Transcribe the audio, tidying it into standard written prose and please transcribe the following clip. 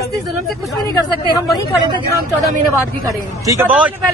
जुल्म से कुछ भी नहीं कर सकते। हम वहीं खड़े थे जहाँ हम 14 महीने बाद भी खड़े हैं। ठीक है, बहुत।